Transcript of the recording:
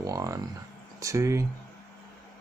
1, 2.